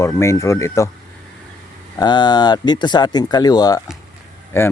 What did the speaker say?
Main road ito. At dito sa ating kaliwa, ayan,